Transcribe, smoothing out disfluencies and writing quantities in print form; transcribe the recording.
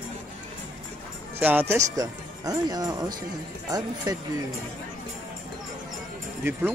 C'est un test? Ah, vous faites du plomb.